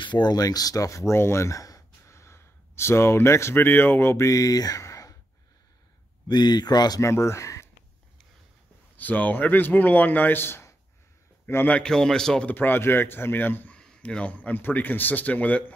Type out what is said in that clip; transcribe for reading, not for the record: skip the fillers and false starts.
Four-link stuff rolling. So next video will be the crossmember. So everything's moving along nice. You know, I'm not killing myself with the project. I mean, I'm, you know, I'm pretty consistent with it.